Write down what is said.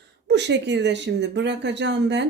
Bu şekilde şimdi bırakacağım ben.